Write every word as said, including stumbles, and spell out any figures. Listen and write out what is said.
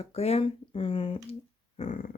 Таке.